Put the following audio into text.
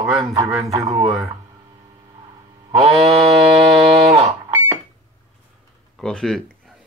2022. Hola! Così.